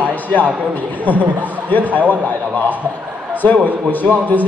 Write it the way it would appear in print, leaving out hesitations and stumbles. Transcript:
来西亚歌迷，因为台湾来的吧，所以我希望就是。